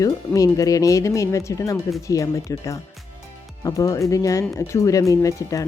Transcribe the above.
മീൻ കറിയാണ്. ഏത് മീൻ വെച്ചിട്ട് നമുക്കിത് ചെയ്യാൻ പറ്റും കേട്ടോ. അപ്പോൾ ഇത് ഞാൻ ചൂര മീൻ വെച്ചിട്ടാണ്.